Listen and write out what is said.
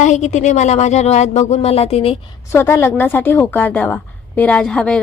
आहे की तिने मला माझ्या डोळ्यात बघून मला तिने स्वतः लग्नासाठी होकार द्यावा. विराज हा वेगळा.